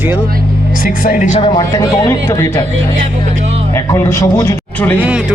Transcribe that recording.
Six side হিসাবে মাঠটা কিন্তু অনেকটা বেটার। এখন সবুজ।